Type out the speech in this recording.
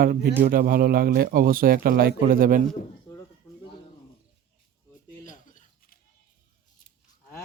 আর ভিডিওটা ভালো লাগলে অবশ্যই একটা লাইক করে দেবেন।